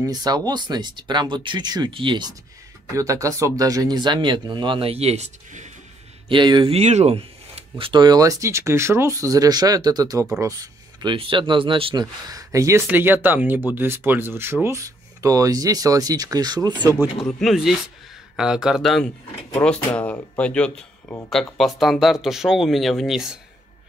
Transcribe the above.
Несоосность, прям вот чуть-чуть есть. Ее так особо даже незаметно, но она есть. Я ее вижу, что эластичка и шрус зарешают этот вопрос. То есть однозначно, если я там не буду использовать шрус, то здесь эластичка и шрус, все будет круто. Ну, здесь кардан просто пойдет, как по стандарту шел у меня вниз.